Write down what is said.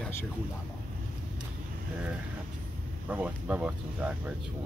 Első hulláma? Hát be voltunk zárva egy